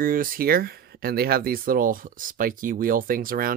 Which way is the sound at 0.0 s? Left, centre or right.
Right.